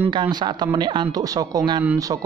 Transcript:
Kang satemene antuk sokongan saka.